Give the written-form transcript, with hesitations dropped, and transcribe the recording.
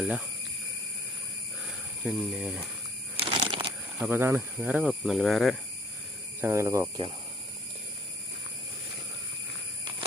അല്ല. പിന്നെ അപ്പോൾ അതാണ്, വേറെ കുഴപ്പമൊന്നുമില്ല, വേറെ സംഗതികളൊക്കെ ഓക്കെയാണ്.